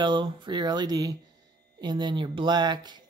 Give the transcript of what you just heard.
Yellow for your LED, and then your black